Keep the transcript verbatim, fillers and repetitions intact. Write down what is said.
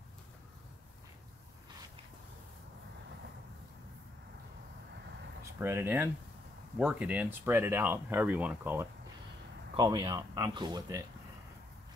Spread it in, work it in, spread it out, however you wanna call it. Call me out. I'm cool with it.